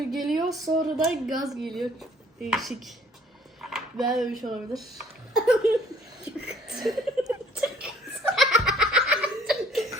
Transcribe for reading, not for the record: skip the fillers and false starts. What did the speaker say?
Geliyor, sonradan gaz geliyor. Değişik. Beğenmemiş olabilir.